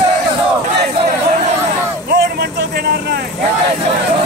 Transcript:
कोण म्हणतो देणार नाही?